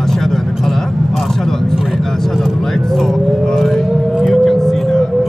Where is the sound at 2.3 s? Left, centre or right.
Centre.